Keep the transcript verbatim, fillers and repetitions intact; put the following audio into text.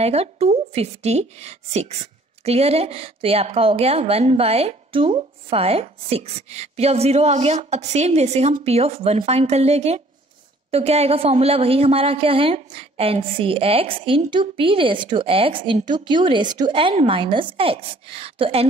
आएगा to fifty six. Clear है? तो ये आपका हो गया one by two five six. P of zero आ गया। अब सेम वे से हम P of one find कर लेंगे, तो क्या आएगा फॉर्मूला वही हमारा क्या है, N C x into P raise to x into Q raise to n minus x. तो एन।